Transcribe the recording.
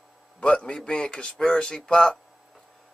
But me being Conspiracy Pop,